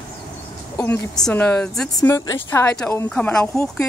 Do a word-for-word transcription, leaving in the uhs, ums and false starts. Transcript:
Oben gibt es so eine Sitzmöglichkeit, da oben kann man auch hochgehen.